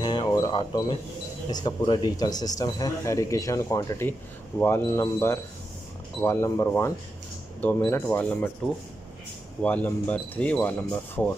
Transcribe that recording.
हैं और ऑटो में इसका पूरा डिजिटल सिस्टम है। Irrigation quantity, valve number 1 2 minute, valve number 2, valve number 3, valve number 4।